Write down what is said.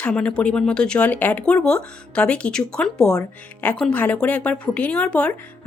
সামান্য পরিমাণ মতো জল অ্যাড করব, তবে কিছুক্ষণ পর। এখন ভালো করে একবার ফুটিয়ে নেওয়ার পর।